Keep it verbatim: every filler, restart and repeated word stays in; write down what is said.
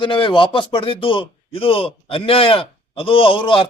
ದಿನವೇ ವಾಪಸ್ ಪಡೆದಿದ್ದು ಇದು ಅನ್ಯಾಯ. ಅದು ಅವರು.